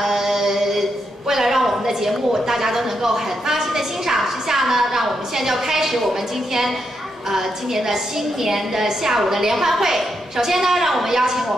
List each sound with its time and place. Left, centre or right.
0.0 s a man's voice: centre